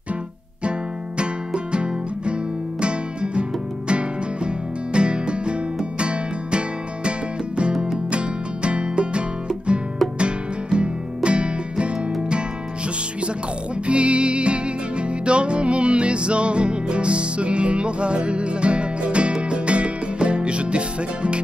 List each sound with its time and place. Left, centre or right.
0.7 s music: right
13.8 s music: right